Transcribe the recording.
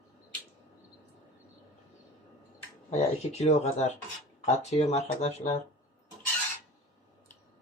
Bayağı 2 kilo kadar katıyorum arkadaşlar.